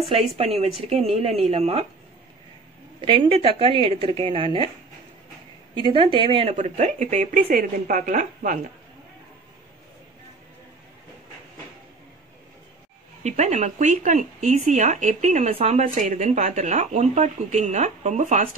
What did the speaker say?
Slice பண்ணி வச்சுருக்கேன் நீள நீளமாக. 2 தக்காளி எடுத்திருக்கேன் நான். இதுதான் தேவையான பொருட்கள். இப்போ எப்படி செய்யறதுன்னு பார்க்கலாம் வாங்க. இப்போ நம்ம குயிக் அண்ட் ஈஸியாக எப்படி நம்ம சாம்பார் செய்யறதுன்னு பார்த்துடலாம். One pot cooking தான், ரொம்ப ஃபாஸ்ட்டாக.